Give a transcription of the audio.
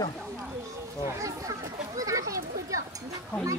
不打它也不会叫。